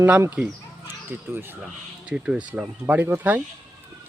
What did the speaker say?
নাম কি? টিটু ইসলাম। টিটু ইসলাম। বাড়ি কোথায়?